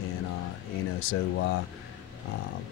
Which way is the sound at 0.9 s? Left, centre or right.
Left.